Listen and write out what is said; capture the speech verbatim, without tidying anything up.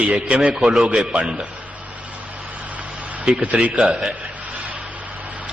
ہے، کیویں کھولو گے پنڈ؟ اک طریقہ ہے۔